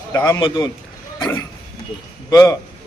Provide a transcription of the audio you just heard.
10मधून ब.